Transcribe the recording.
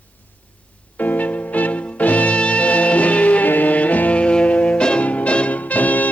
(no speech)